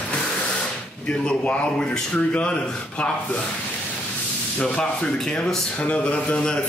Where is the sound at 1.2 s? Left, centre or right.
Left.